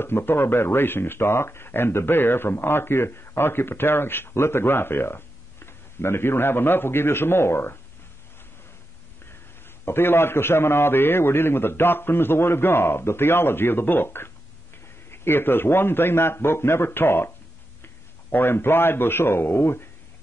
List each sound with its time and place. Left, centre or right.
0.0 s speech: left
9.8 s a man's voice: left